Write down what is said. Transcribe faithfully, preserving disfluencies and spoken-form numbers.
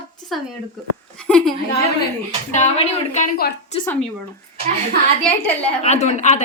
കുറച്ച് സമയം എടുക്കും. ധാവണി ഉടുക്കാനും കുറച്ച് സമയം വേണം. ആദ്യമായിട്ടല്ലേ? അതുകൊണ്ട് അതെ.